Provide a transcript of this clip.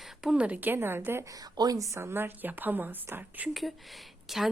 Bunları genelde o insanlar yapamazlar. Çünkü